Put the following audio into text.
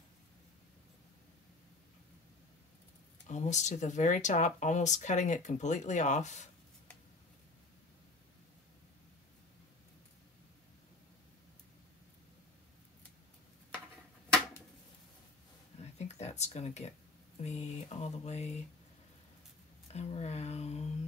Almost to the very top, almost cutting it completely off. I think that's going to get me all the way around.